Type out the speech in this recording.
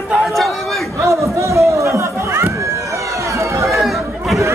¡Échale, güey! ¡Todos, todos!